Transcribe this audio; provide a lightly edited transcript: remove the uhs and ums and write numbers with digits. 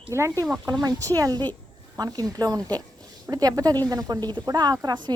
ఇలాంటి మొక్కలు మంచి హెల్దీ మనకి ఇంట్లో ఉంటే. ఇప్పుడు దెబ్బ తగిలింది అనుకోండి, ఇది కూడా ఆకు రసం.